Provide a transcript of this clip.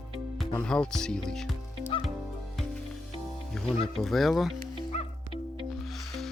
Мангал цілий. Його не повело.